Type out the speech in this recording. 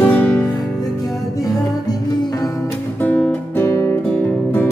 Dekat di hati.